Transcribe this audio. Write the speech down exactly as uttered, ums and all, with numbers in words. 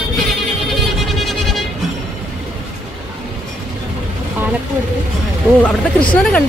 ഓ, അവിടുത്തെ കൃഷ്ണനെ കണ്ടു.